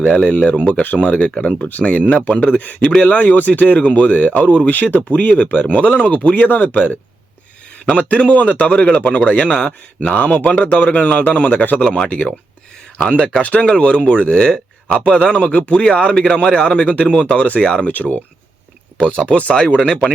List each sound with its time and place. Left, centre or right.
0.0 s speech: left
0.6 s speech: left
7.9 s speech: left
9.5 s speech: left
13.4 s speech: left
14.8 s a man's voice: left
15.1 s speech: left
17.8 s speech: left
18.9 s speech: left